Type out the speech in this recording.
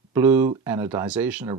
Blue anodization